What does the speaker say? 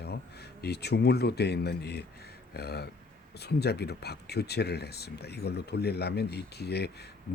이 주물로 되어 있는 이 손잡이로 교체를 했습니다. 이걸로 돌리려면 이 기계.